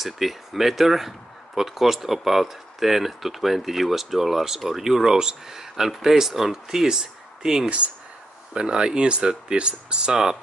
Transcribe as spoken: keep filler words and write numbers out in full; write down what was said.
Meter, what cost about ten to twenty U S dollars or euros, and based on these things, when I installed this Saab.